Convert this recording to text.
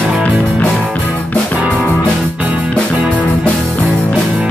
(no speech)